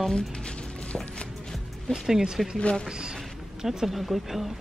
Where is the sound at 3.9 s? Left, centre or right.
Centre.